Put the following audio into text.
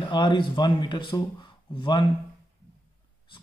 R is 1 meter, so 1.